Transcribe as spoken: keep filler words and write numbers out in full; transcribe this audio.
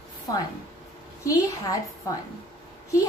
Fun. He had fun. He